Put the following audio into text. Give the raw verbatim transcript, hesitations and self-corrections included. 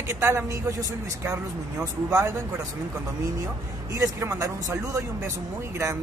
¿Qué tal, amigos? Yo soy Luis Carlos Muñoz Ubaldo en Corazón en Condominio y les quiero mandar un saludo y un beso muy grande.